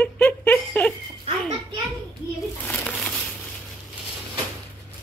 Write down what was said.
ये भी।